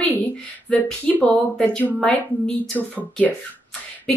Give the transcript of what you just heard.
The people that you might need to forgive.